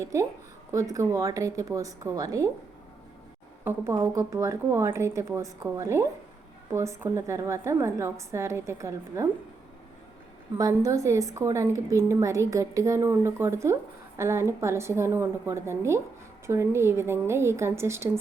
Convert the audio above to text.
అయితే కొద్దిగా వాటర్ అయితే పోసుకోవాలి. ఒక పావు కప్పు వరకు వాటర్ అయితే పోసుకోవాలి. పోసుకున్న తర్వాత మళ్ళీ ఒకసారి అయితే కలుపుదాం. బందోస వేసుకోవడానికి పిండి మరీ గట్టిగాను ఉండకూడదు, అలానే పలుచగాను ఉండకూడదండి. చూడండి, ఈ విధంగా ఈ కన్సిస్టెన్సీ.